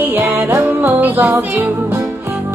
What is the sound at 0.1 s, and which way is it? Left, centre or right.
Music, right.